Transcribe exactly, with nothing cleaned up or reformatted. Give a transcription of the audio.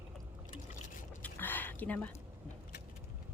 กินน้ำปะ